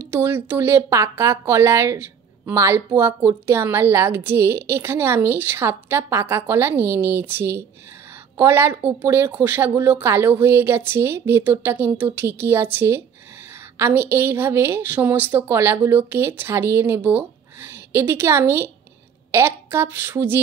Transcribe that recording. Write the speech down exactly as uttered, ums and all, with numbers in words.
তুলতুলে পাকা কলার মালপোয়া করতে আমার লাগছে, এখানে আমি সাতটা পাকা কলা নিয়ে নিয়েছি। কলার উপরের খোসাগুলো কালো হয়ে গেছে, ভেতরটা কিন্তু ঠিকই আছে। আমি এইভাবে সমস্ত কলাগুলোকে ছাড়িয়ে নেব। এদিকে আমি এক কাপ সুজি।